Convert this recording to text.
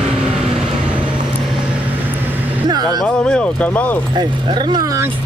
No. Calmado, mijo, calmado. Hey, nice.